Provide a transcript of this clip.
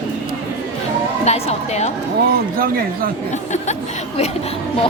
맛이 어때요? 어, 이상해, 이상해. 왜, 뭐.